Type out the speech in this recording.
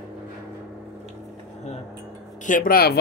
Quebra.